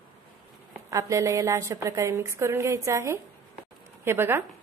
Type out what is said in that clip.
आपल्याला याला अशा प्रकारे मिक्स करून घ्यायचं आहे. हे बघा.